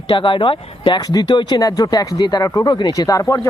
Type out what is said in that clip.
টাকায় নয়, ট্যাক্স দিতে হয়েছে, ন্যায্য ট্যাক্স দিয়ে তারা টোটো কিনেছে। তারপর।